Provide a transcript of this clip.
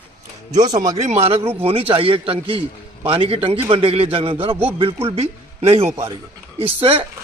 जो सामग्री मानक रूप होनी चाहिए एक टंकी, पानी की टंकी बनने के लिए जल निगम द्वारा, वो बिल्कुल भी नहीं हो पा रही है। इससे।